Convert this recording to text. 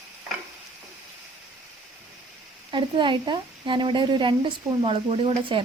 അടുത്തതായിട്ട് ഞാനിവിടെ ഒരു 2 സ്പൂൺ മുളക് പൊടി കൂടെ.